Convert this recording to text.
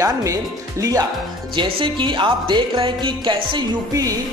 में लिया। जैसे कि आप देख रहे हैं कि कैसे यूपी।